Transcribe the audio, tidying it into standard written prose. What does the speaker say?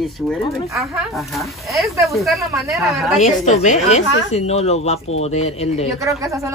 Disuelve. Ajá. Ajá. Es de buscar la manera, ¿verdad? Esto, ve, eso si no lo va a poder. Yo creo que esas son.